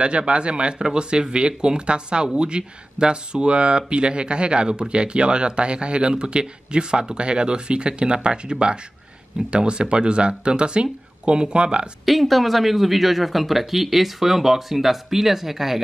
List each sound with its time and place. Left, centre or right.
0.0 s speech: right
12.1 s speech: centre